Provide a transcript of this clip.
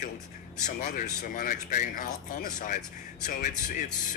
Killed some others, some unexplained homicides. So it's.